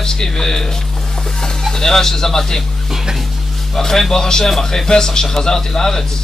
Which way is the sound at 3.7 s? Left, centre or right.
Centre.